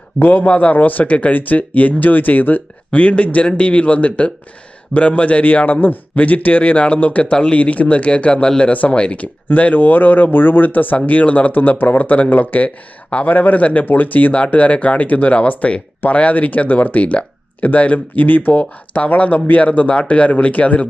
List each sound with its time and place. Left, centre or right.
0.2 s speech: left
0.4 s speech: left
8.7 s speech: left
9.5 s speech: left
13.2 s speech: left